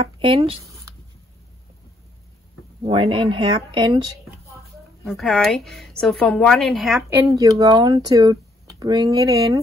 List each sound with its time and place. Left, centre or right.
0.0 s a sound: centre
2.8 s speech: centre
5.0 s a woman's voice: centre
7.3 s speech: centre